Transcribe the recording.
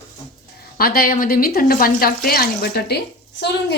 आता यामध्ये मी थंड पाणी टाकते आणि बटाटे सोलून घेते.